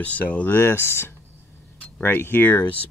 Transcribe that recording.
So this right here is